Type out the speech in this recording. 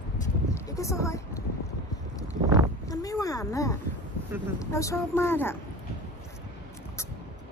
Ikke så høj. มันไม่หวานน่ะ เราชอบมากอ่ะ。